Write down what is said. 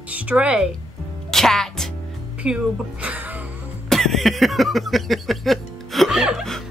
Stray. Cat. Pube.